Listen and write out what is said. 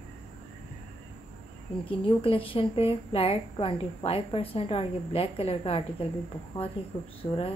इनकी new collection पे flat 25%। और ये ब्लैक कलर का आर्टिकल भी बहुत ही खूबसूरत।